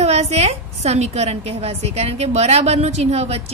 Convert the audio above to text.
કહેવાશે? સમીકરણ કહેવાશે, કારણ કે બરાબરનું ચિહ્ન વચ્ચે.